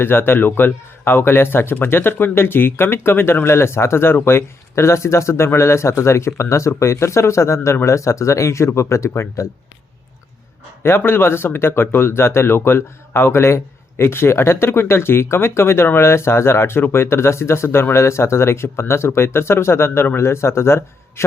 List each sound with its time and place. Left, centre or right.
0.0 s a man's voice: left
10.8 s a man's voice: left